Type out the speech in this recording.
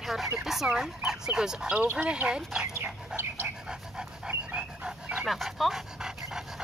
How to put this on, so it goes over the head. Mouse paw.